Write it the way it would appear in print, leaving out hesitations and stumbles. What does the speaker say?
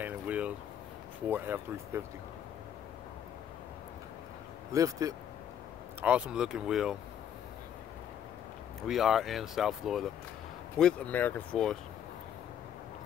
Painted wheels, Ford F-350. Lifted, awesome looking wheel. We are in South Florida with American Force.